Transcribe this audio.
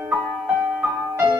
(no speech)